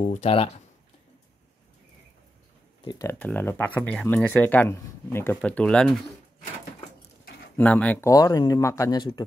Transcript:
cara. Tidak terlalu pakem ya, menyesuaikan. Ini kebetulan 6 ekor, ini makannya sudah